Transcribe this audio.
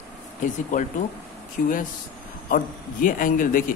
is equal to QS। और ये angle देखिए।